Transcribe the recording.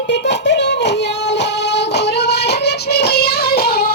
ఇంటికొత్తును ఉయ్యాలో. గురువారం లక్ష్మి ఉయ్యాలో.